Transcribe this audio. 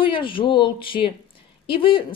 Желчи. И вы